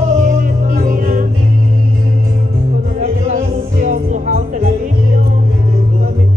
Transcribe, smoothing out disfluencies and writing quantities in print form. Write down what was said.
Cuando veo que está sucio su house, se la limpio. Con mis